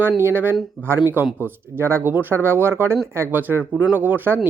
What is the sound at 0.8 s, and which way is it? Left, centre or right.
Speech, centre.